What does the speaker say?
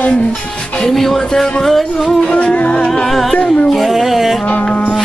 Tell me what I want, yeah.